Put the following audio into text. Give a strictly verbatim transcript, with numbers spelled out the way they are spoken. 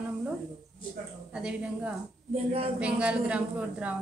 అదేవిధంగా Bengal gram floor ద్రావణం.